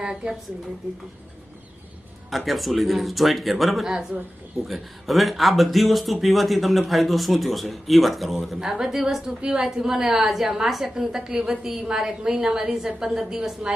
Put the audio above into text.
આ કેપ્સ્યુલ લીધી હતી. આ કેપ્સ્યુલ લીધેલી છે, જોઈન્ટ કેર, બરાબર? હા, જોઈન્ટ. ઓકે, હવે આ બધી વસ્તુ પીવાથી તમને ફાયદો શું થયો છે એ વાત કરો હવે તમે. આ બધી વસ્તુ પીવાથી મને આ જ્યાં માસિકની તકલીફ હતી, મારે એક મહિનામાં રિઝલ્ટ 15 દિવસમાં.